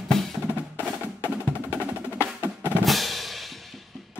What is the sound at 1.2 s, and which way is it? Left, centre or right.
Percussion, left.